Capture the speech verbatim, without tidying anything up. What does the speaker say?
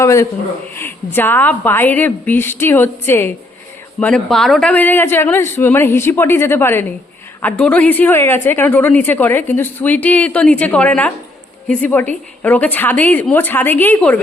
হবে দেখুন, যা বাইরে বৃষ্টি হচ্ছে, মানে বারোটা বেজে গেছে এখনো, মানে হিসি পটি যেতে পারেনি। আর ডোডো হিসি হয়ে গেছে, কারণ ডোডো নিচে করে, কিন্তু সুইটি তো নিচে করে না হিসি পটি। এবার ওকে ছাদেই, ও ছাদে গিয়েই করবে।